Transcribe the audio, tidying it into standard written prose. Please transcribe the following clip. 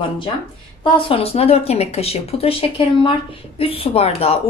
Kullanacağım. Daha sonrasında 4 yemek kaşığı pudra şekerim var. 3 su bardağı